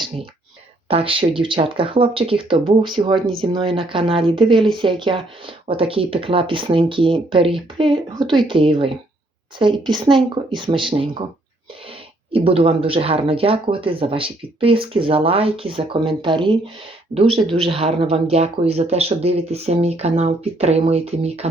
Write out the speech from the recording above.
Так що, дівчатка, хлопчики, хто був сьогодні зі мною на каналі, дивилися, як я отакий пекла пісненький пиріг, готуйте і ви. Це і пісненько, і смачненько. І буду вам дуже гарно дякувати за ваші підписки, за лайки, за коментарі. Дуже-дуже гарно вам дякую за те, що дивитеся мій канал, підтримуєте мій канал.